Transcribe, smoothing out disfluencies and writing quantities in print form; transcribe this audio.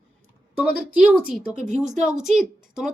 তোমাদের কি উচিত? ওকে ভিউজ দেওয়া উচিত? তোমরা।